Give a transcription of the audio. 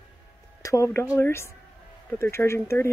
$12, but they're charging 30.